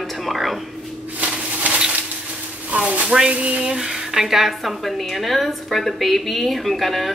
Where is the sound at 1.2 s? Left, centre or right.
Right.